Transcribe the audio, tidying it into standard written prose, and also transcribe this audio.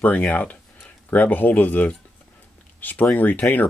Spring out, grab a hold of the spring retainer.